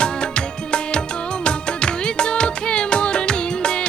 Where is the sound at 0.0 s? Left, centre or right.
Left.